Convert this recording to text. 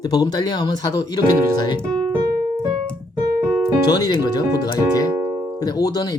근데 버금 딸림하면 4도 이렇게 누르죠, 4에. 전이 된 거죠, 코드가 이렇게. 근데 5도는.